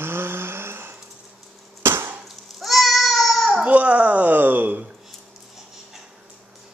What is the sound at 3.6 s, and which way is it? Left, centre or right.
Speech, right.